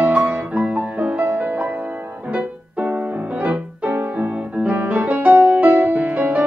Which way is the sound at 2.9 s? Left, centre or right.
Right.